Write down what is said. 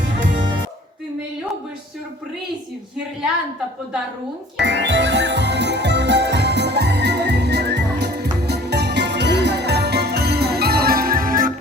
Ти не любиш сюрпризів, гірлянд та подарунків?